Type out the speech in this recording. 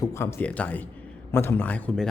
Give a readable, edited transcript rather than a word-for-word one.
ทุกความเสียใจ มันทำร้ายคุณไม่ได้